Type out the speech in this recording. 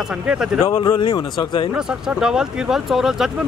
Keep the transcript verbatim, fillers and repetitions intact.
छन् कि यतातिर। डबल रोल नै हुनसक्छ होइन? हुनसक्छ, डबल त्रिबल चौरल जति पनि।